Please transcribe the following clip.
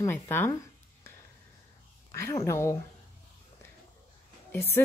My thumb? I don't know. Is